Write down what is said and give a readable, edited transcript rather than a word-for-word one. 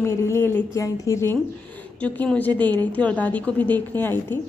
मेरे लिए लेके आई थी रिंग, जो कि मुझे दे रही थी और दादी को भी देखने आई थी।